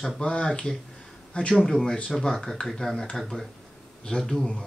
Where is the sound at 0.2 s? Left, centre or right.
Centre.